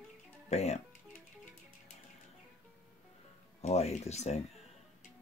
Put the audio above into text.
Bam. Oh, I hate this thing.